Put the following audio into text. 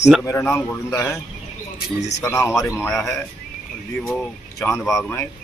Sir मेरा नाम गोविंदा है, जिसका नाम हमारी माया है। जी वो चांदबाग में।